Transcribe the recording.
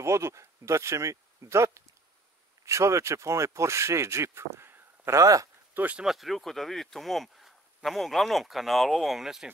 Vodu, da će mi dat, čoveče, pa onaj Porsche džip. Raja, to ćete imati priliku da vidite na mom glavnom kanalu, ovom ne smijem.